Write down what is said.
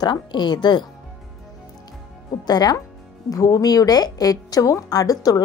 ഏത്? ഉത്തരം: ഭൂമിയുടെ ഏറ്റവും അടുത്തുള്ള.